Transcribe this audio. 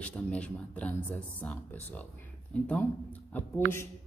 Esta mesma transação, pessoal. Então, após